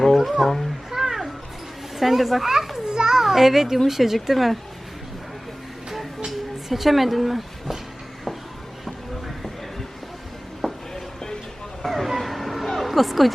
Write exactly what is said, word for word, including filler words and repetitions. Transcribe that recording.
Sen de bak. Evet, yumuşacık değil mi? Seçemedin mi? Koskoca.